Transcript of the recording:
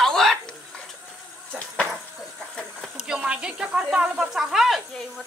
उठ। चल। यो मागे के कर बाल बच्चा है। ये।